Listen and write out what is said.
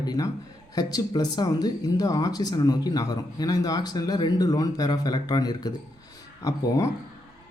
அப்படின்னா ஹெச் ப்ளஸ்ஸாக வந்து இந்த ஆக்சிஜனை நோக்கி நகரும். ஏன்னா இந்த ஆக்சிஜனில் ரெண்டு lone pair of electron இருக்குது. அப்போது